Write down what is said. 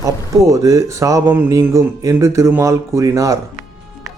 அப்போது சாபம் நீங்கும் என்று திருமால் கூறினார்.